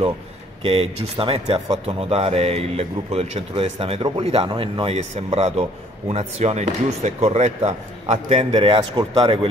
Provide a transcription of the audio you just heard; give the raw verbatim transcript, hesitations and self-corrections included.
Che giustamente ha fatto notare il gruppo del centrodestra metropolitano, e noi è sembrato un'azione giusta e corretta attendere e ascoltare quelle.